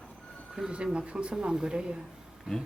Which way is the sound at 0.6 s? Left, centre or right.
Centre.